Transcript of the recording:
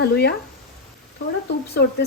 घालूया. थोडं तूप सोडते.